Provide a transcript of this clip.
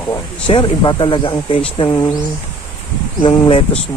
Sir, iba talaga ang taste ng lettuce mo.